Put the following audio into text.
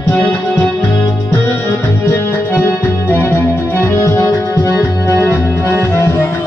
(no speech)